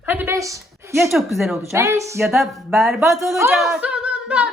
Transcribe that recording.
Hadi 5. Ya çok güzel olacak 5. ya da berbat olacak. Sonunda.